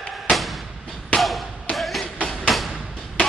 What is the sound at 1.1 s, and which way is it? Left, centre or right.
Basketball bounce, left.